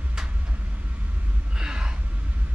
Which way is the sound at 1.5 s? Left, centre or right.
Right.